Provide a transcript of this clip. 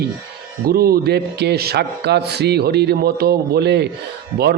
গুরুদেবকে সাক্ষাৎ শ্রীহরির মতো বলে।